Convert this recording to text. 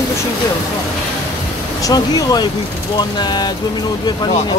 5 euro, so. C'ho anch'io i coupon, 2 minuti, due panini. No.